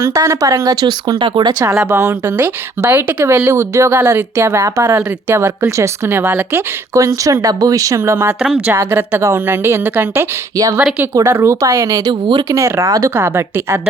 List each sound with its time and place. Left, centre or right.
0.0 s speech: right
0.8 s speech: right
1.9 s a woman's voice: right
3.2 s a woman's voice: right
6.9 s a woman's voice: right
11.1 s a woman's voice: right